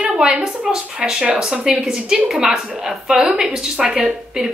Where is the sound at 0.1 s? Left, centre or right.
Centre.